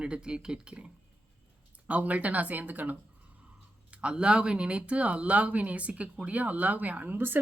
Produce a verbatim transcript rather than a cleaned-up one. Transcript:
இடத்தில் கேட்கிறேன். அவங்கள்ட்ட நான் சேர்ந்துக்கணும். அல்லாஹ்வை நினைத்து அல்லாஹ்வை நேசிக்கக்கூடிய, அல்லாஹ்வை அன்பு.